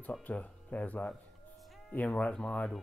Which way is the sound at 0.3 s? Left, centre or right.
Left.